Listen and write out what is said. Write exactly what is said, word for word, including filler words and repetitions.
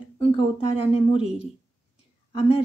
în căutarea nemuririi. A mers.